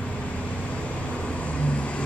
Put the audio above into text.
(no speech)